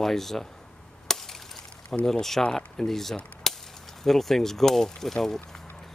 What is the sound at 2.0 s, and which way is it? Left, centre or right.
Speech, centre.